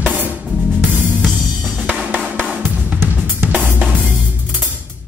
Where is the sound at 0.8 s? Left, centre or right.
Right.